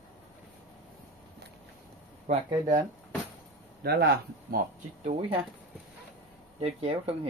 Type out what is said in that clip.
Và kế đến đó là một chiếc túi ha, đeo chéo thương hiệu.